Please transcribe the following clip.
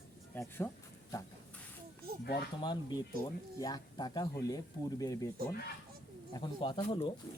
100 টাকা। বর্তমান বেতন 1 টাকা হলে পূর্বের বেতন। এখন কথা হলো,